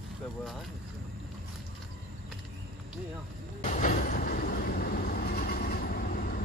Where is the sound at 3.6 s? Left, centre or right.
Left.